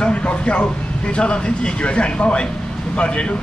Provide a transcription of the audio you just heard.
三高较好，你炒三千钱叫来，这200块，200一个。